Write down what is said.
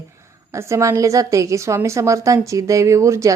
असे मानले जाते की स्वामी समर्थांची दैवी ऊर्जा.